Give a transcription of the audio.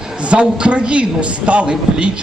За Україну стали пліч.